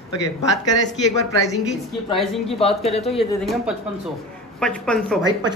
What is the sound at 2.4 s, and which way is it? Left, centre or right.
Speech, centre.